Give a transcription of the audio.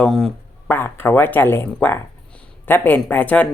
รงปากเขาว่าจะแหลมกว่า ถ้าเป็นปลาช่อน